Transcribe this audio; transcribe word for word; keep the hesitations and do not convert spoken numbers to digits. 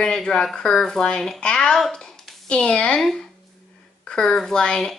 We're going to draw a curved line out, in, curved line